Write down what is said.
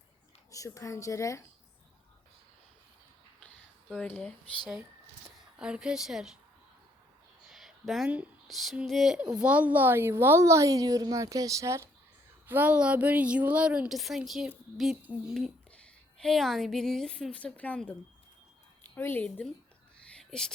Şu pencere böyle bir şey. Arkadaşlar, ben şimdi vallahi vallahi diyorum arkadaşlar. Vallahi böyle yıllar önce sanki yani birinci sınıfta falandım. Öyleydim. İşte.